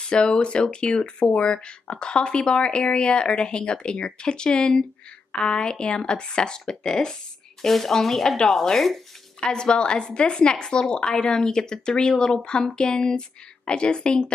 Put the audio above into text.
So, so cute for a coffee bar area or to hang up in your kitchen. I am obsessed with this. It was only $1. As well as this next little item, you get the three little pumpkins. I just think